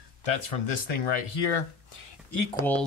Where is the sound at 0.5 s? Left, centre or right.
Left.